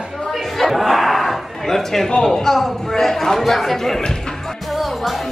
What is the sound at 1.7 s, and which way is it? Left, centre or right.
A man's voice, centre.